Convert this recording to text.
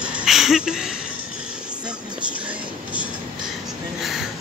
Something strange.